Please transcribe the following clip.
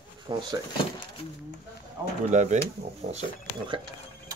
Français. Vous l'avez en français? Ok.